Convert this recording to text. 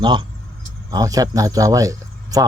เนาะ เอาแคปหน้าจอไว้